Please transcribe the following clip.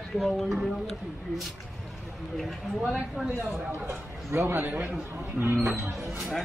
Blog बना।